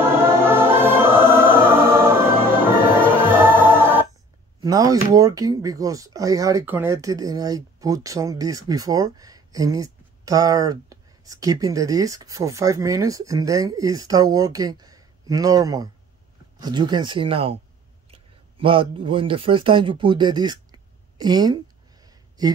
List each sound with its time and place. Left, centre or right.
0.0 s music: centre
4.6 s speech: centre